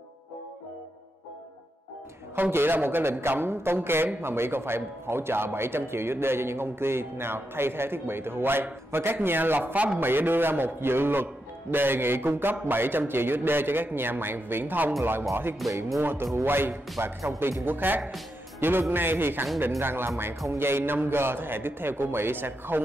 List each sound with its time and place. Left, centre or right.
2.3 s a man's voice: right
15.6 s speech: centre
16.0 s a man's voice: right
17.6 s a man's voice: right